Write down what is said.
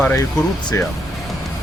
І корупція.